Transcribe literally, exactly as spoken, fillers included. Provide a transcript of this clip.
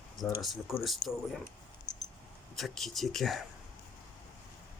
Зараз використовуємо такі тільки.